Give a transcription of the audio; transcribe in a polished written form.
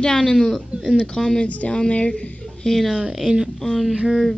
Down in the comments down there, and on her.